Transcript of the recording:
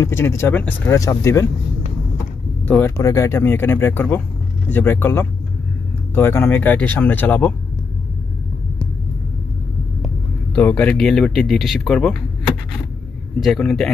পিছিয়ে নিতে চাবেন স্ক্রুড্রাইভার চাপ দিবেন। তো এরপরে গাড়িটি আমি এখানে ব্রেক করব, এই যে ব্রেক করলাম। তো এখন আমি গাড়িটি সামনে চালাবো। তো গাড়ির গিয়ার লিভারটি ডিটি শিফট করবো, যে এখন কিন্তু।